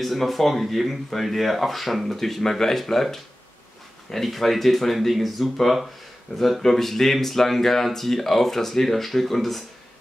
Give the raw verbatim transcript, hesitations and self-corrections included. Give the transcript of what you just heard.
Ist immer vorgegeben, weil der Abstand natürlich immer gleich bleibt. Ja, die Qualität von dem Ding ist super. Es hat, glaube ich, lebenslang Garantie auf das Lederstück und das